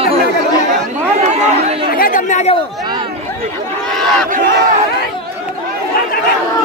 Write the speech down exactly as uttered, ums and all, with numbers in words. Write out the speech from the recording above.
आगे जब में आ गया वो।